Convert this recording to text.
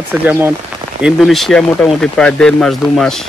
যেমন ইন্দোনেশিয়া মোটামুটি প্রায় 1.5 মাস 2 মাস।